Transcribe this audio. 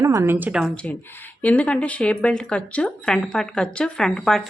1 inch down చేయండి. ఎందుకంటే shape belt ఖర్చు, ఫ్రంట్ పార్ట్ ఖర్చు, ఫ్రంట్ పార్ట్.